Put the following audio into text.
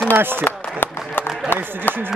13. A jeszcze 10.